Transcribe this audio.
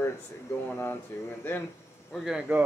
It's going on to, and then we're going to go